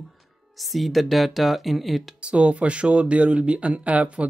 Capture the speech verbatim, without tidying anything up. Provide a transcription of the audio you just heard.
see the data in it. So for sure there will be an app for